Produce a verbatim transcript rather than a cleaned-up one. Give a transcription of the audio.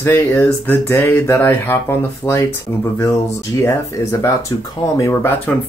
Today is the day that I hop on the flight. Oompaville's G F is about to call me. We're about to